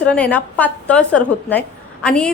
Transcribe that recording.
आहे ना पातळसर होत नाही आणि.